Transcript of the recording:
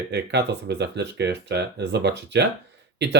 K, to sobie za chwileczkę jeszcze zobaczycie. I